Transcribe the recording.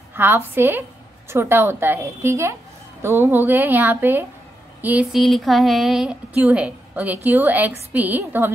Half से छोटा होता है, ठीक है। तो हो गए, यहाँ पे ये सी लिखा है, क्यू है, okay, Q x P, तो हम।